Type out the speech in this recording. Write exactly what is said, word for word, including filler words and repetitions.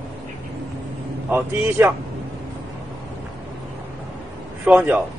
好，第一项，双脚。